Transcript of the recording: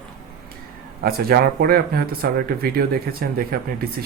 আচ্ছা, জানার পরে আপনি হয়তো স্যারের একটা ভিডিও দেখেছেন, দেখে আপনি ডিসিশন।